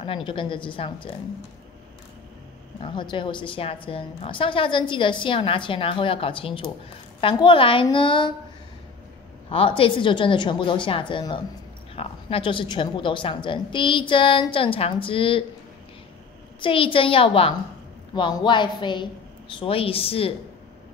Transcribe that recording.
那你就跟着织上针，然后最后是下针。好，上下针记得线要拿前拿后要搞清楚。反过来呢，好，这次就真的全部都下针了。好，那就是全部都上针。第一针正常织，这一针要往外飞，所以是。